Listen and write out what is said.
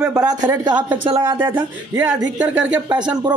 बड़ा थ्रेड का half axle लगा दिया था। ये अधिकतर करके पैशन प्रो।